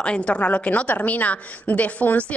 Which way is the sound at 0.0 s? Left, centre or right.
Left.